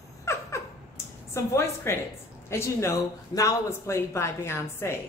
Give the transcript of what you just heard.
Some voice credits. As you know, Nala was played by Beyonce.